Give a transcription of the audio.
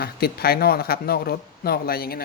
ติดภายนอกนะครับ นอกรถนอกอะไรอย่างเงี้ยนะ